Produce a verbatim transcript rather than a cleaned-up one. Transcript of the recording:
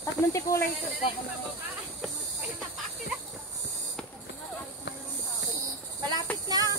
Tatlong ti kulay ito. Malapit na.